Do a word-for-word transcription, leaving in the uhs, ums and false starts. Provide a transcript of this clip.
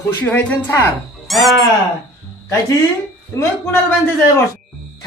খুশি হয়েছেন স্যার? হ্যাঁ কাইঠি, তুমি কোনার বেঞ্চে যাই বস।